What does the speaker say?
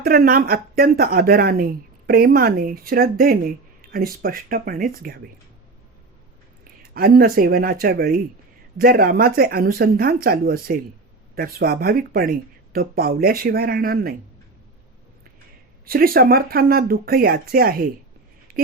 मात्र नाम अत्यंत आदराने, प्रेमाने, श्रद्धेने आणि स्पष्टपणेच घ्यावे. अन्न सेवनाच्या वेळी जर रामाचे अनुसंधान चालू असेल तर स्वाभाविकपणे तो पावल्याशिवाय राहणार नाही. श्री समर्थांना दुःख याचे आहे.